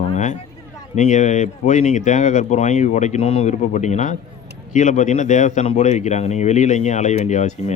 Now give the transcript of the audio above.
நீங்கள் போய் நீங்கள் தேங்காய் கற்பூரம் வாங்கி உடைக்கணும்னு விருப்பப்பட்டீங்கன்னா கீழே பார்த்தீங்கன்னா தேவஸ்தானம் போர்டே விற்கிறாங்க. நீங்கள் வெளியில் எங்கேயும் அலைய வேண்டிய அவசியமே.